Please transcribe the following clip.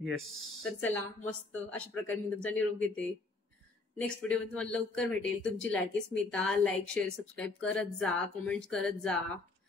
Yes. तर चला, मस्त अशा प्रकारे मी तुमचा निरोप घेते. नेक्स्ट व्हिडिओ तुम्हाला लवकर भेटेल. तुमची लाडकी स्मिता. Like, share, subscribe करत जा, कमेंट्स करत जा.